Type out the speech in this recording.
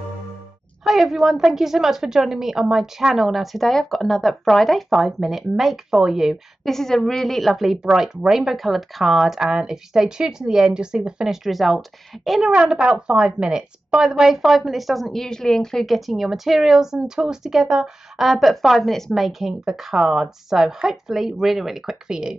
Hi everyone, thank you so much for joining me on my channel. Now today I've got another Friday 5-minute make for you. This is a really lovely bright rainbow coloured card, and if you stay tuned to the end you'll see the finished result in around about 5 minutes. By the way, 5 minutes doesn't usually include getting your materials and tools together, but 5 minutes making the cards, so hopefully really, really quick for you.